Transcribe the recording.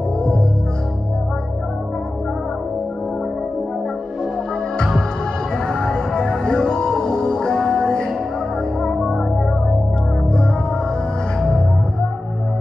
You got it.